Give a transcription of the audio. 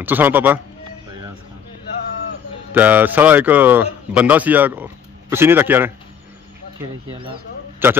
تساں پاپا؟ تے ساڑا ایک بندہ سی، اسی نہیں رکھیا نے؟ کیڑے کیا؟ چاچا۔